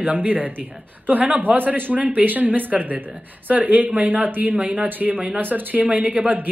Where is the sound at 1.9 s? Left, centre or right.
Right.